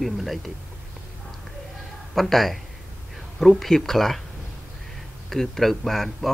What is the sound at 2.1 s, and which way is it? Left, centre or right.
Speech, centre.